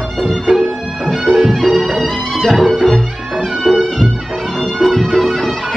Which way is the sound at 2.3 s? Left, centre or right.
Centre.